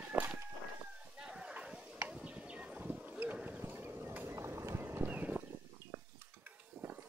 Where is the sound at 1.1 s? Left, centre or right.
Centre.